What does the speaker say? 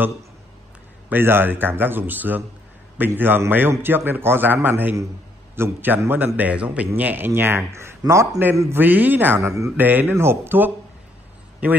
Bây giờ thì cảm giác dùng sướng. Bình thường mấy hôm trước nên có dán màn hình, dùng trần mỗi lần để cũng phải nhẹ nhàng, nót lên ví nào là để lên hộp thuốc. Nhưng bây